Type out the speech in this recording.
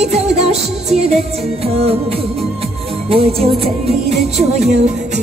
走到世界的尽头，我就在你的左右。